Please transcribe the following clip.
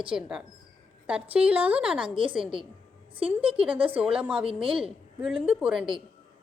சென்றான். தற்செயலாக நான் அங்கே சென்றேன். சிந்தி கிடந்த சோளமாவின் மேல் விழுந்து புரண்டேன்.